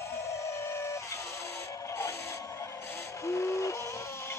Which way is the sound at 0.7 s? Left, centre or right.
Left.